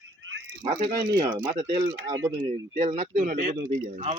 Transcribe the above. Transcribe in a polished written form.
માથે કઈ નહીં આવે, માથે તેલ, આ બધું તેલ નાખી દો ને એટલે બધું થઈ જાય.